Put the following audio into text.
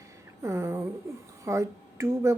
হয় টু।